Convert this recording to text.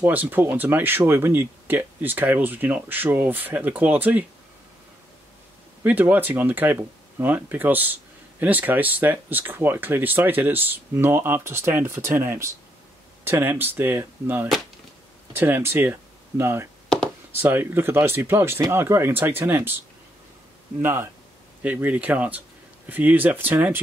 Why it's important to make sure when you get these cables which you're not sure of the quality, read the writing on the cable, right? Because in this case that is quite clearly stated, it's not up to standard for 10 amps. 10 amps there, no. 10 amps here, no. So look at those two plugs, you think, oh great, I can take 10 amps. No, it really can't. If you use that for 10 amps,